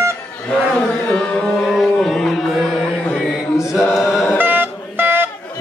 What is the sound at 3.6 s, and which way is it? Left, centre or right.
Chant, left.